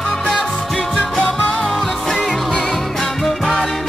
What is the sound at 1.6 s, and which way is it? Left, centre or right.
Music, centre.